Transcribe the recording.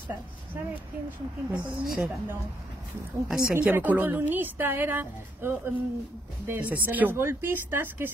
¿Sabe quién es un quinta columnista? No. Un La cinquième quinta colonne. Columnista era de los golpistas que.